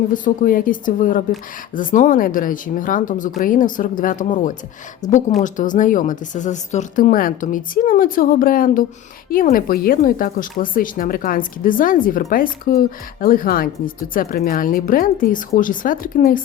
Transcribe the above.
Високою якістю виробів, заснований, до речі, іммігрантом з України в 49-му році. Збоку можете ознайомитися з асортиментом і цінами цього бренду. І вони поєднують також класичний американський дизайн з європейською елегантністю. Це преміальний бренд, і схожі светрики на їх.